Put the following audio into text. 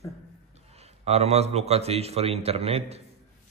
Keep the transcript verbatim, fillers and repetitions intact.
Am rămas blocați aici fără internet.